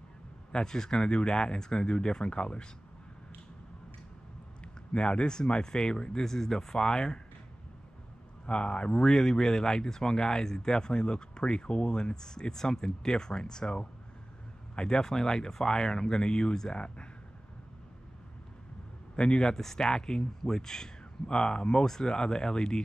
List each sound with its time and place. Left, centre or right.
0.5 s speech: centre
4.9 s speech: left
8.5 s speech: left
14.8 s speech: centre
19.1 s speech: left
19.5 s speech: centre